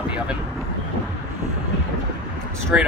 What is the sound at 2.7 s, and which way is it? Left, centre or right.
Speech, centre.